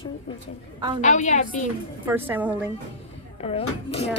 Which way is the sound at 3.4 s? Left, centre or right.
Left.